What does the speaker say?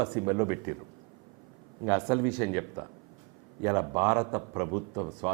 సింబల్లో పెట్టిర్రు. ఇంకా అసలు విషయం చెప్తా. ఇలా భారత ప్రభుత్వం.